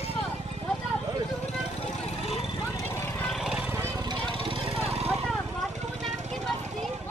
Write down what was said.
भतः पितुः नाम किम् अस्ति?